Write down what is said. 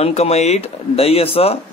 1,8 டையசா.